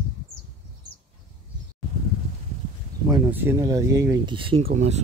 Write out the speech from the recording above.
Bueno, siendo las 10:25 más